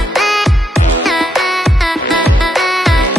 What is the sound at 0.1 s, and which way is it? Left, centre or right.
Music, centre.